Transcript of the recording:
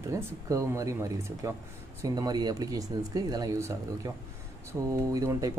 So curve மாதிரி மாறிடுச்சு, ஓகேவா? ஸோ இந்த மாதிரி அப்ளிகேஷன்ஸ்க்கு இதெல்லாம் யூஸ் ஆகுது, ஓகேவா? ஸோ இது ஒன் டைப்.